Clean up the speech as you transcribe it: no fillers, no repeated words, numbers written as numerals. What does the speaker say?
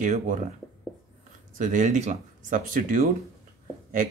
போடுறேன். ஸோ இதை எழுதிக்கலாம். சப்ஸ்டிடியூட்.